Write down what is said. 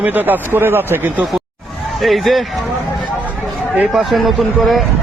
নিয়মিত কাজ করে যাচ্ছে, কিন্তু এই যে এই পাশে নতুন করে।